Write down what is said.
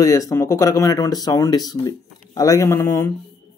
చేస్తాం, ఒక్కొక్క రకమైనటువంటి సౌండ్ ఇస్తుంది. అలాగే మనము